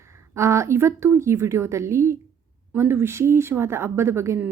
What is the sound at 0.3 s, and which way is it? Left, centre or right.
A woman's voice, right.